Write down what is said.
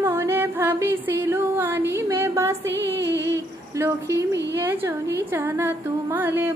মনে ভাবিছিলো আনিমে বাচি, লখিমী এজনী জানা তোমালে।